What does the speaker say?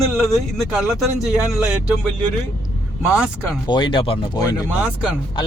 എന്നുള്ളത് ഇന്ന് കള്ളത്തരം ചെയ്യാനുള്ള ഏറ്റവും വലിയൊരു മാസ്ക് ആണ്. പോയിന്റാ പറഞ്ഞ പോയിന്റ്. മാസ്ക് ആണ്.